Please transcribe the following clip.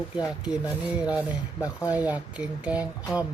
อยากกิ๋นอันนี้แล้วนี่ บ่ค่อยอยากกิ๋นแกงอ่อม